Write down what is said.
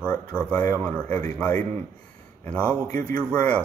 travail and are heavy laden, and I will give you rest.